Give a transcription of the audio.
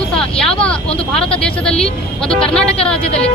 ಸಹ ಯಾವ ಒಂದು ಭಾರತ ದೇಶದಲ್ಲಿ, ಒಂದು ಕರ್ನಾಟಕ ರಾಜ್ಯದಲ್ಲಿ.